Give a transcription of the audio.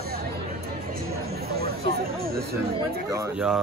Listen, y'all.